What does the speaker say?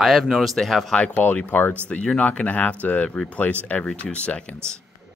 I have noticed they have high quality parts that you're not going to have to replace every 2 seconds.